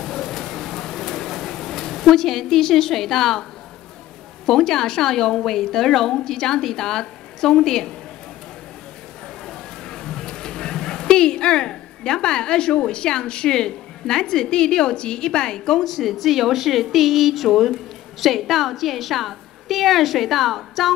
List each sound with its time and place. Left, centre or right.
0.2 s bird: centre
4.5 s a woman's voice: centre
9.8 s a sound: centre
11.7 s a woman's voice: centre